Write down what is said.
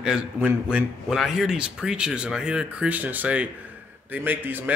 As when I hear these preachers and I hear Christians say, they make these